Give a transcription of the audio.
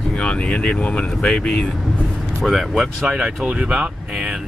On the Indian woman and the baby for that website I told you about, and